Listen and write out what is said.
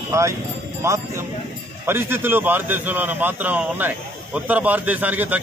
పరిస్థితులు భారతదేశంలోనే మాత్రం ఉన్నాయి. ఉత్తర భారతదేశానికి దక్షిణ